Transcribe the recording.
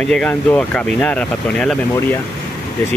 Llegando a caminar, a patonear la memoria de